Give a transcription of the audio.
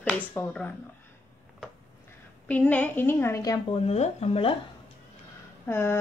Face പൗഡറാണ്. പിന്നെ ഇനി കാണിക്കാൻ പോകുന്നത് നമ്മൾ